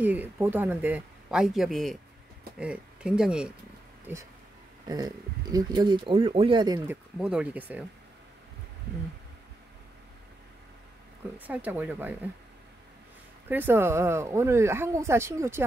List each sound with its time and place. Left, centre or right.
0.0 s speech: centre
7.2 s speech: centre
11.3 s speech: centre
13.5 s speech: centre